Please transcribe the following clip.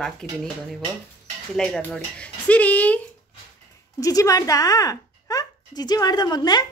ಹಾಕಿದ್ದೀನಿ. ನೀವು ಇಲ್ಲ ಇದ್ದಾರೆ ನೋಡಿ. ಸಿರಿ ಜಿಜಿ ಮಾಡ್ದಾ? ಹಾಂ, ಜಿಜಿ ಮಾಡ್ದ ಮಗ್ನೆ?